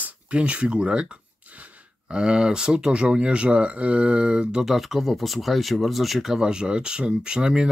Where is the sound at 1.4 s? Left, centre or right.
Right.